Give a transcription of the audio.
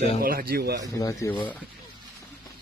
Olah jiwa. Olah jiwa.